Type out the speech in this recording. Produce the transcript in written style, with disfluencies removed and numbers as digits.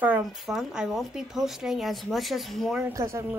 For fun, I won't be posting as much as more because I'm